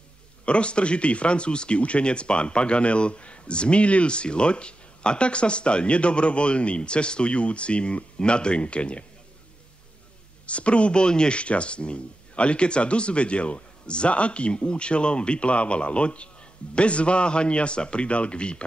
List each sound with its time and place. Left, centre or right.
0.5 s speech: left
10.4 s speech: left
11.3 s speech: left